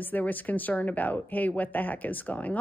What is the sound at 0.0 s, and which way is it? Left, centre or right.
Speech, left.